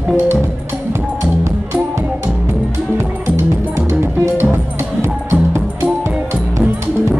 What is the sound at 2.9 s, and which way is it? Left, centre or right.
Music, right.